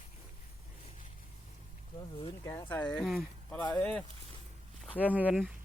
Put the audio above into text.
เครือหืนแกงใส่ ปลาไหล เครือหืน